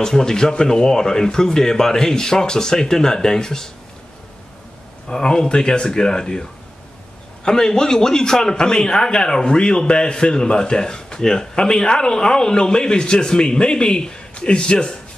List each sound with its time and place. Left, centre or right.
0.0 s a man's voice: centre
5.0 s a man's voice: centre